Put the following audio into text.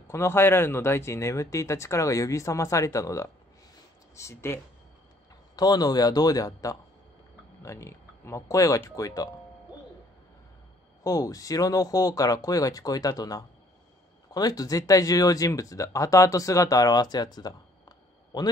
このハイラルの大地に眠っていた力が呼び覚まされたのだ。して、塔の上はどうであった？何？ま、声が聞こえた。ほう、城の方から声が聞こえたとな。この人絶対重要人物だ。後々姿を現すやつだ。お